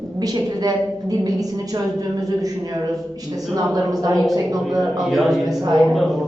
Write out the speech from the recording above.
Bir şekilde dil bilgisini çözdüğümüzü düşünüyoruz. İşte sınavlarımızdan yüksek notlar alıyoruz vesaire. Orada.